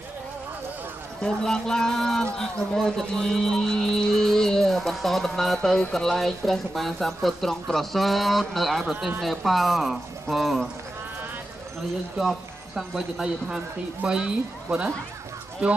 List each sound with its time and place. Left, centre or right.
1.2 s speech: centre
12.2 s speech: centre